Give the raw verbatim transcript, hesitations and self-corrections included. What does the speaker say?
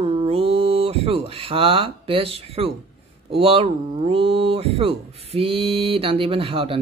রুহু, হা পেশ হু, ওয়ার রুহু ফি টান দিবেন, হা টান।